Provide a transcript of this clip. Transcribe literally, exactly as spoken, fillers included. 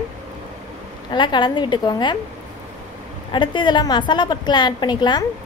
நல்லா கலந்து விட்டுக்கோங்க. அடுத்து இதில் மசாலா பொருட்களை ஆட் பண்ணிக்கலாம்.